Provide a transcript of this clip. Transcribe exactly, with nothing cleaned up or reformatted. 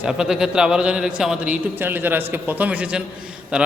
আপনাদের ক্ষেত্রে আবারও জানিয়ে রাখছি, আমাদের ইউটিউব চ্যানেলে যারা আজকে প্রথম এসেছেন তারা।